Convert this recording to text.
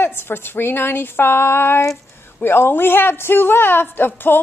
For $3.95. We only have two left of Pull.